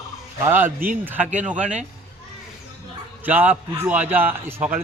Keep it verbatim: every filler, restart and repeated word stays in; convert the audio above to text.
সারা দিন থাকেন ওখানে, যা পুজো আজা সকালে।